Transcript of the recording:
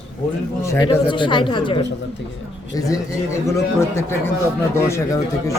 60,000 টাকা। 60,000। এই যে এগুলো প্রত্যেকটা কিন্তু আপনার 10-11 থেকে।